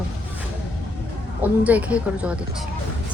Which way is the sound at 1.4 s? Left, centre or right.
Centre.